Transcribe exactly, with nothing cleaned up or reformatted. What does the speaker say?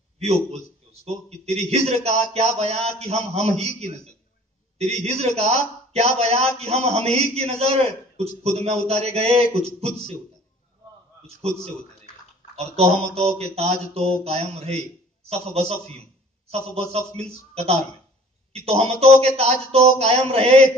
वियोग बोल सकते हो उसको, कि तेरी हिज्र का क्या बयां कि हम हम ही की नजर, तेरी हिज्र का क्या बयां कि हम हम ही की नजर, कुछ खुद में उतारे गए, कुछ खुद से उतारे, कुछ खुद से उतारे गए। और तोहमतों के ताज तो कायम रहे सफ बसफ यूं, सफ बसफ मीन्स कतार में, कि तोहमतों के ताज तो कायम रहे।